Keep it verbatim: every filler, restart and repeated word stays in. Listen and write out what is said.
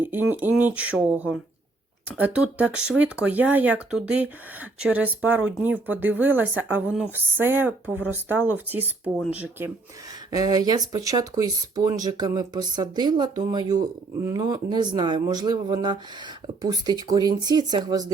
І, і нічого. А тут так швидко, я як туди через пару днів подивилася, а воно все повростало в ці спонжики. Е, Я спочатку із спонжиками посадила, думаю, ну, не знаю, можливо, вона пустить корінці, це гвоздика.